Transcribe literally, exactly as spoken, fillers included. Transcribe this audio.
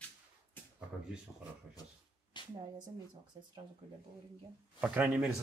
А как здесь все хорошо сейчас. Да, я заметила, кстати, сразу, когда был рентген. По крайней мере,